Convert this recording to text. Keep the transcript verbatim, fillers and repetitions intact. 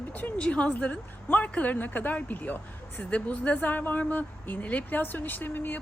Bütün cihazların markalarına kadar biliyor. Sizde buz lazer var mı? İğneli epilasyon işlemi mi?